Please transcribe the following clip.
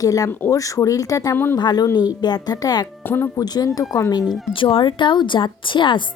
গেলাম। ওর শরীরটা তেমন ভালো নেই, ব্যথাটা এখনও পর্যন্ত কমেনি, জ্বরটাও যাচ্ছে আসছে।